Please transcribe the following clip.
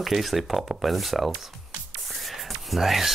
Case they pop up by themselves. Nice.